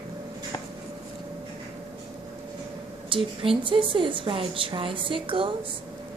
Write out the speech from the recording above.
Do princesses ride tricycles?